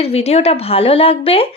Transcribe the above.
ভিডিওটা ভালো লাগবে।